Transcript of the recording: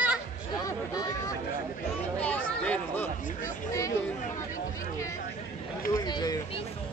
Jada, look. What you doing, Jada?